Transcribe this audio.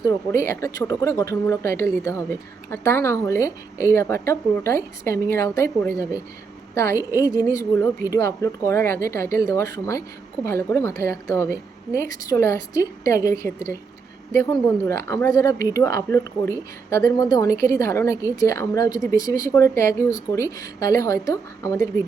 ওপরেই একটা ছোট করে গঠনমূলক টাইটেল দিতে হবে, আর তা না হলে এই ব্যাপারটা পুরোটাই স্প্যামিংয়ের আওতায় পড়ে যাবে। তাই এই জিনিসগুলো ভিডিও আপলোড করার আগে টাইটেল দেওয়ার সময় খুব ভালো করে মাথায় রাখতে হবে। নেক্সট চলে আসছি ট্যাগের ক্ষেত্রে। দেখুন বন্ধুরা, আমরা যারা ভিডিও আপলোড করি তাদের মধ্যে অনেকেরই ধারণা কি যে আমরা যদি বেশি বেশি করে ট্যাগ ইউজ করি তাহলে হয়তো আমাদের ভিডিও